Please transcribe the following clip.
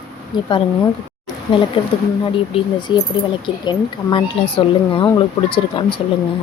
இங்கே பாருங்கள், விளக்குறதுக்கு முன்னாடி எப்படி இருந்துச்சு, எப்படி விளக்கிருக்கேன்னு கமெண்ட்டில் சொல்லுங்கள். உங்களுக்கு பிடிச்சிருக்கான்னு சொல்லுங்கள்.